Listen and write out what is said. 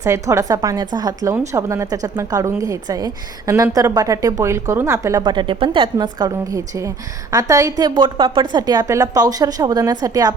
आहे. थोडासा पाण्याचा हात लावून साबुदाणा त्याच्यातनं काढून घ्यायचा आहे. नंतर बटाटे बॉईल करून आपल्याला बटाटे पण त्यातनंच काढून घ्यायचे. आता इथे बोट पापडसाठी आपल्याला पावशेर साबुदाण्यासाठी.